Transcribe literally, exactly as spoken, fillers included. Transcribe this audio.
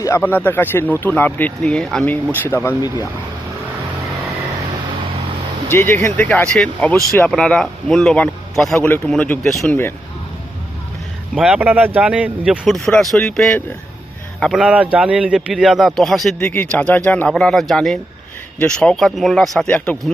আপনাদের কাছে নতুন আপডেট নিয়ে আমি মুর্শিদাবাদ মিডিয়া। যে যেখান থেকে আছেন অবশ্যই আপনারা মূল্যবান কথাগুলো একটু মনোযোগ দিয়ে শুনবেন। ভাই, আপনারা জানেন যে ফুরফুরা শরীফের, আপনারা জানেন যে পীরজাদা তোহা সিদ্দিকী চাচা যান, আপনারা জানেন যে শওকত মোল্লার সাথে একটা ঘুষ।